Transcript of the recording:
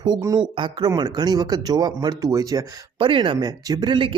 ફૂગનું આક્રમણ ઘણી વખત જોવા મળતું હોય છે. પરિણામે જિબ્રેલિક.